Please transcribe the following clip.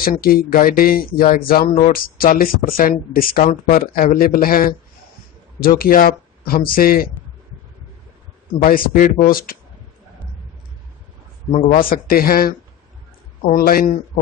की गाइडें या exam notes 40% discount पर अवेलेबल हैं, जो कि आप हमसे by speed post मंगवा सकते हैं। ऑनलाइन।